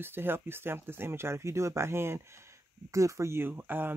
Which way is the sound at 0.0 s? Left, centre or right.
Right.